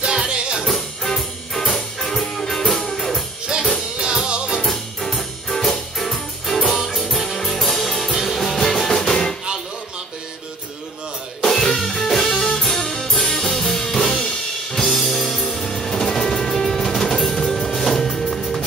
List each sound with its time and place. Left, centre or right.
0.3 s music: right
0.7 s music: centre
3.5 s music: centre
4.6 s music: centre
11.4 s music: centre